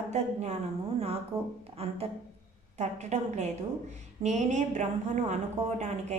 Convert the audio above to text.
జ్ఞానము నాకు అంత తట్టడం లేదు. నేనే బ్రహ్మను అనుకోవడానికైనా.